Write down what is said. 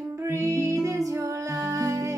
Breathe is your life.